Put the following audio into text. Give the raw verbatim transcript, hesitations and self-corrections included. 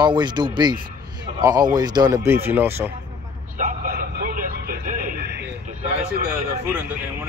Always do beef. I always done the beef, you know, so. Yeah, I see the, the food in, the, in one.